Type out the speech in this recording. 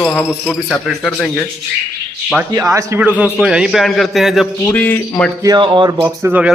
तो हम उसको भी सेपरेट कर देंगे। बाकी आज की वीडियो दोस्तों यहीं पे एंड करते हैं। जब पूरी मटकियाँ और बॉक्सेस वगैरह।